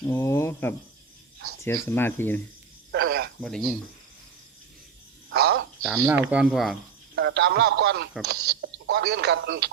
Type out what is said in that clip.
โอ้ ครับ เสียสมาธิ เออ บ่ได้ยิน เอา ตามลาวก่อนพ่อ ตามลาวก่อน ครับ ก่อนอื่นก็